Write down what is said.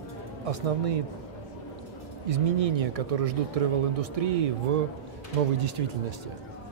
Основные изменения, которые ждут travel-индустрии в новой действительности.